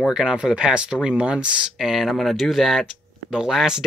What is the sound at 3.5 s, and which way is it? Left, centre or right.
Speech, centre.